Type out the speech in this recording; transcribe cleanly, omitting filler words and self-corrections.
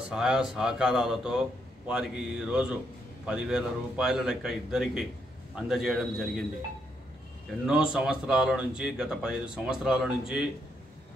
సహాయ సహకారాలతో వారికి ఈరోజు 10,000 రూపాయల లెక్క ఇద్దరికి అందజేయడం జరిగింది. ఎన్నో సంవత్సరాల నుంచి, గత 15 సంవత్సరాల నుంచి.